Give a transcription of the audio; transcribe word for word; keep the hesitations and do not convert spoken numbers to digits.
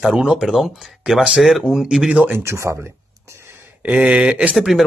uno, perdón, que va a ser un híbrido enchufable. Eh, este primer